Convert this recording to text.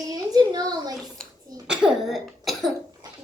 Büyüyünce ne olmak istiyorsun?